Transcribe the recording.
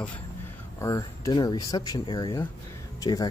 Our dinner reception area, which I've